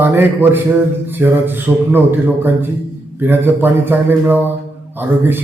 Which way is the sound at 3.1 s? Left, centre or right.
Centre.